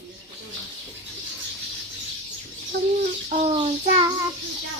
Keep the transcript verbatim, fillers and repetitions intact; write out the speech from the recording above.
โอจ้า